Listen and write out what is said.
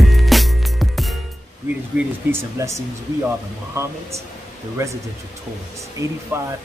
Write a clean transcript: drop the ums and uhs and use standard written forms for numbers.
Greetings, greetings, peace and blessings. We are the Muhammads, the residential tourists, 85